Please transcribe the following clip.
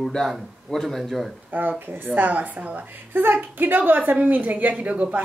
Burudani. Wote mna enjoy. Okay, sawa sawa. Sasa kidogo hata mimi nitaingia kidogo.